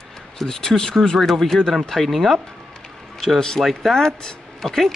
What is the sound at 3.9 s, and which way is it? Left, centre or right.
Speech, centre.